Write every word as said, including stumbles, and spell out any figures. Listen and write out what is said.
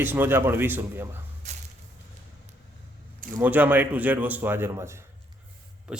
મોજા પણ વીસ રૂપિયામાં. મોજામાં એ ટુ ઝેડ વસ્તુ હાજરમાં છે. પછી.